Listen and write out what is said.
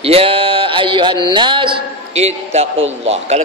Ya ayyuhan nas ittaqullah. Kalau